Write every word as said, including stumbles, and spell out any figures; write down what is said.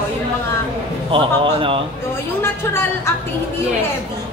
Yung mga Oo, no? So, yung natural acting, hindi yung Yes. heavy.